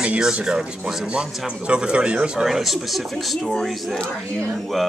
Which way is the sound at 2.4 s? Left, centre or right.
Centre.